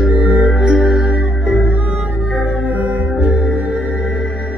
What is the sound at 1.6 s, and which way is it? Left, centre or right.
Music, right.